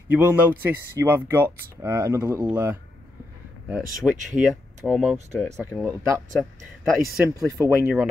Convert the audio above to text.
You will notice you have got another little switch here, almost. It's like a little adapter. That is simply for when you're on.